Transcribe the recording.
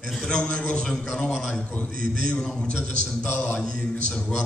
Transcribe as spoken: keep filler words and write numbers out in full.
Entré a un negocio en Canóvanas y, y vi una muchacha sentada allí en ese lugar.